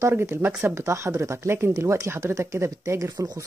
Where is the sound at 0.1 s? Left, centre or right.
Right.